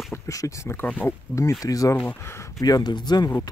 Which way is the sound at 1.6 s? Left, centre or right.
Left.